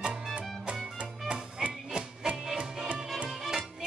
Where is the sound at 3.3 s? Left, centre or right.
Centre.